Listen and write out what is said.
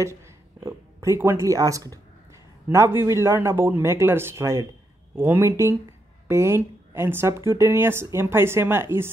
Frequently asked. Now we will learn about Mackler's triad. Vomiting, pain and subcutaneous emphysema is